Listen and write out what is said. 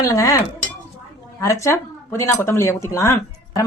இல்லைங்க, அரைச்ச புதினா கொத்தமல்லியை ஊற்றிக்கலாம். அரை.